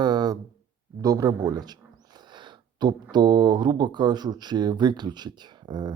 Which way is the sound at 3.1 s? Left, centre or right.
Centre.